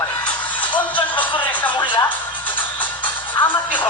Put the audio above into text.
50 বছরের একটা মহিলা আমাকে।